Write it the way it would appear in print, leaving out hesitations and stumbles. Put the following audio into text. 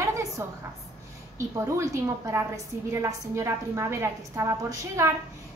Verdes hojas. Y por último, para recibir a la señora Primavera que estaba por llegar,